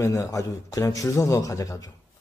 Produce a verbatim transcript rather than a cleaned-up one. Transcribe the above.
아주 그냥 줄 서서 가져가죠.